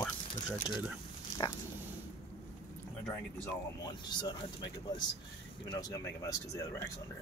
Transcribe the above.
That's right there. Yeah. I'm gonna try and get these all on one, just so I don't have to make a mess. Even though it's gonna make a mess because the other rack's under.